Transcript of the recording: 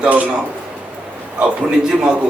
ఉన్నాం. అప్పటి నుంచి మాకు.